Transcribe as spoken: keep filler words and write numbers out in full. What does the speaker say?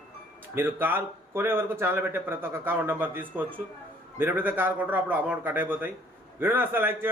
మీరు కార్ కొనే వరకు ఛానల్ పెట్టే ప్రతి ఒక్క అకౌంట్ నెంబర్ తీసుకోవచ్చు. మీరు ఎప్పుడైతే కార్ కొంటారో అప్పుడు అమౌంట్ కట్ అయిపోతాయి. వీడియో నచ్చితే లైక్ చేయండి.